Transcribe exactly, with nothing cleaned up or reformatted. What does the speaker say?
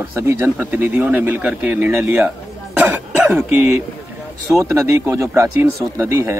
सभी जनप्रतिनिधियों ने मिलकर के निर्णय लिया कि सोत नदी को, जो प्राचीन सोत नदी है।